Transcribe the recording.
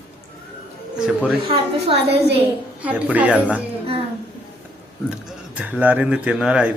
చెప్పురి. Happy Father's Day. ఎప్పుడు ఇయ్యాలనా? తెల్లారింది, తిన్నారా?